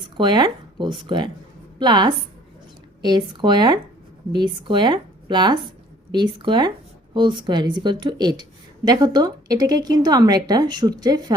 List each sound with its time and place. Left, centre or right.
0.2 s speech: centre